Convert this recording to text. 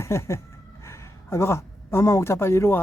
아벽아, 맘마 먹자. 빨리 이리 와.